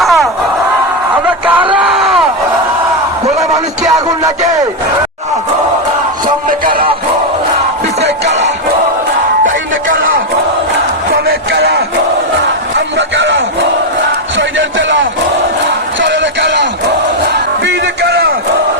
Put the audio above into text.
আমরা কারা? ভোলা মানুষ কি আগুন নাকি? সামনে কারা, পিছে কারা, ডাইনে কারা, বামে কারা, আমরা কারা? শহীদের জেলা, চরের কারা, বীর কারা?